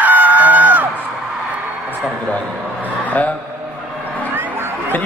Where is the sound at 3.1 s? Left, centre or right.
Left.